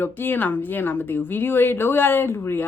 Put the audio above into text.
ပျင်းလားမပျင်းလားမသိဘူး။ဗီဒီယိုတွေလုပ်ရတဲ့လူတွေက